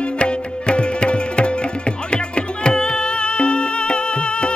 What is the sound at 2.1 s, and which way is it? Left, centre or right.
Music, left.